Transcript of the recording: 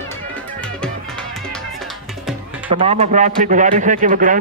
तमाम अफराद से गुजारिश है कि वो ग्राउंड।